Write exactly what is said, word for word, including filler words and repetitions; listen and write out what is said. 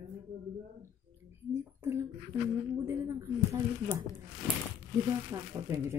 Hindi ko talaga alam. Buti na lang kami. Sabi ko ba? Di ba pa ako twenty.